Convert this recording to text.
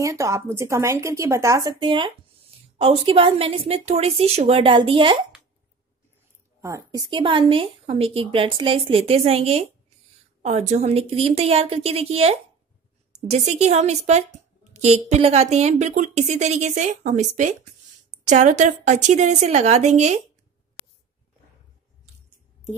हैं तो आप मुझे कमेंट करके बता सकते हैं। और उसके बाद मैंने इसमें थोड़ी सी शुगर डाल दी है। और इसके बाद में हम एक एक ब्रेड स्लाइस लेते जाएंगे और जो हमने क्रीम तैयार करके रखी है, जैसे कि हम इस पर केक पे लगाते हैं, बिल्कुल इसी तरीके से हम इस पे चारों तरफ अच्छी तरह से लगा देंगे।